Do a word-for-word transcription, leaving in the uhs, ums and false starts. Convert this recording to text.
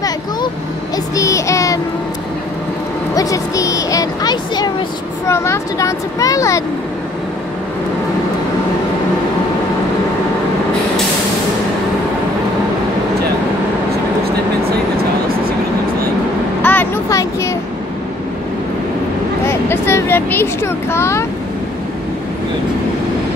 About to go is the um, which is the um, I service from Amsterdam to Berlin. Yeah. Should we go step inside the Thalys and see what it looks like? Uh, no thank you. Right, this is a bistro car. Good.